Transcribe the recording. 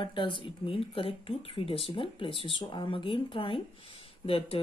What does it mean, correct to 3 decimal places? So I'm again trying that.